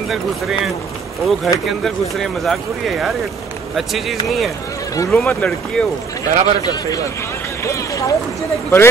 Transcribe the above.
अंदर घुस रहे हैं और वो घर के अंदर घुस रहे हैं, मजाक थोड़ी है यार, ये अच्छी चीज़ नहीं है। भूलो मत, लड़की है वो। बराबर है सर, सही बात।